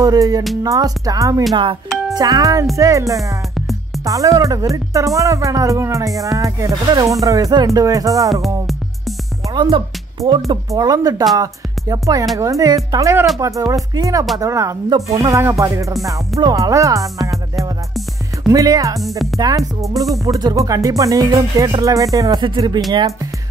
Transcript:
ஒரு என்ன ஸ்டாமினா, சான்ஸே இல்லைங்க. தலைவரோட வெறித்தனமான ஃபேனாக இருக்கும்னு நினைக்கிறேன். கிட்டத்தட்ட 1.5 வயசு 2 வயசாக தான் இருக்கும். பொழந்த போட்டு பொழந்துட்டா. எப்பா எனக்கு வந்து தலைவரை பார்த்ததை விட ஸ்க்ரீனை பார்த்தத விட நான் அந்த பொண்ணை தாங்க பார்த்துக்கிட்டு இருந்தேன். அவ்வளோ அழகாக ஆடினாங்க அந்த தேவதை. உண்மையிலேயே அந்த டான்ஸ் உங்களுக்கும் பிடிச்சிருக்கும். கண்டிப்பாக நீங்களும் தேட்டரில் வேட்டையை ரசிச்சிருப்பீங்க.